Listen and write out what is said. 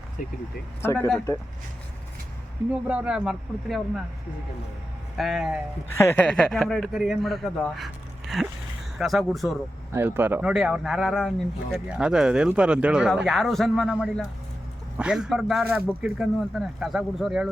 Security. ಆಮೇಲೆ? Security. ಇನ್ನೊಬ್ರು ಅವ್ರ ಮರ್ತ್ಬಿಡ್ತೀರಿ ಅವ್ರನ್ನ. ಕ್ಯಾಮ್ರಾ ಇಡ್ತಾರೆ, ಏನು ಮಾಡೋಕದು? ಕಸ ಗುಡ್ಸೋರು. ಹೆಲ್ಪರ್. ನೋಡಿ, ಅವ್ರನ್ನ ಯಾರು ನಿಂತ್ಬಿಟ್ಟಾರ. ಅದೇ ಹೆಲ್ಪರ್ ಅಂತ ಹೇಳೋದು. ಅವ್ರು ಯಾರೂ ಸನ್ಮಾನ ಮಾಡಿಲ್ಲ. ಹೆಲ್ಪರ್ ಬ್ಯಾರ ಬುಕ್ ಇಟ್ಕೊಂಡು ಅಂತಾನೆ ಕಸ ಗುಡ್ಸೋರು ಹೇಳು.